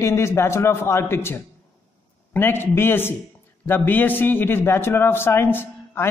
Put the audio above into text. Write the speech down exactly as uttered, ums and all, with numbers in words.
In this Bachelor of Architecture. Next, B S c. The B S c, it is Bachelor of Science. And